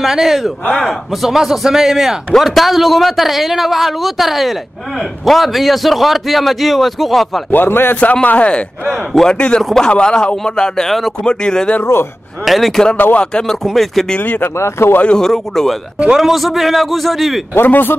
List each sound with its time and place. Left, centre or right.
0.0 s a man's voice: centre
7.5 s speech: left
8.0 s a man's voice: left
8.9 s speech: centre
9.3 s a man's voice: left; by 11.1 s centre
11.2 s speech: centre
11.8 s speech: left
12.4 s a man's voice: centre
12.9 s speech: left
13.2 s speech: centre
14.2 s speech: left
14.6 s speech: left
15.0 s a man's voice: centre
17.6 s speech: left